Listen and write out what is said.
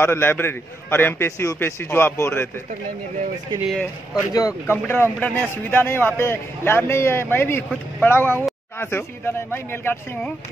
और लाइब्रेरी और MPSC UPSC जो आप बोल रहे थे। पुस्तक नहीं मिल रहे उसके लिए, और जो कंप्यूटर वम्प्यूटर नहीं, सुविधा नहीं वहाँ पे, लैब नहीं है। मैं भी खुद पढ़ा हुआ हूँ। कहाँ से हो? सुविधा नहीं, मैं मेलघाट से हूँ।